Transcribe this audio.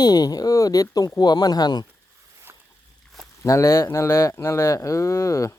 เออ เด็ดตรงขั้วมันหั่น นั่นแหละ นั่นแหละ นั่นแหละ เออ